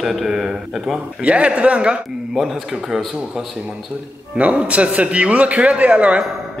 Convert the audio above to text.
At du har. Ja, det ved han godt. Morten, han skal jo køre supercross i morgen tidlig. Nå, så de er ude at køre der, eller hvad?